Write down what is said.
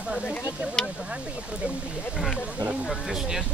Не тільки вони, багато їх родин приїхали. Faktycznie.